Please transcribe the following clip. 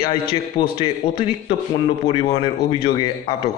চেকপোস্টে অতিরিক্ত পণ্য পরিবহনের অভিযোগে আটক।